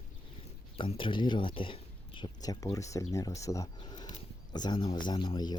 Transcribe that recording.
Контролювати, щоб ця поросль не росла. Заново, заново її.